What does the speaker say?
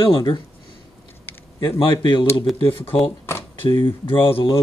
Cylinder, it might be a little bit difficult to draw the low.